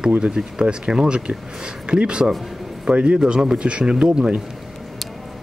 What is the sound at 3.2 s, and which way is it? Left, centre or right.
Speech, centre.